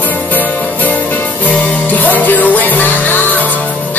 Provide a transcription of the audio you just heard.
To hold you in my arms.